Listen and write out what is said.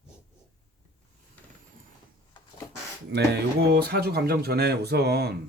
네, 요거 사주 감정 전에 우선